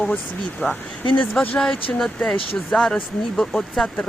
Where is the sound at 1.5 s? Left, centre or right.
Centre.